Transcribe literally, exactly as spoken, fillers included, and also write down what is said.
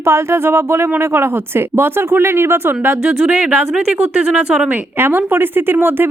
পাল্টা জবাব বলে মনে করা হচ্ছে। বছর ঘুরলে নির্বাচন, রাজ্য জুড়ে রাজনৈতিক উত্তেজনা চরমে। এমন পরিস্থিতির মধ্যে।